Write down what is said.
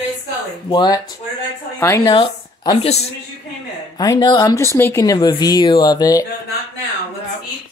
Scully. What? What did I tell you? I know. I'm just. As soon as you came in. I know. I'm just making a review of it. No, not now. Let's eat.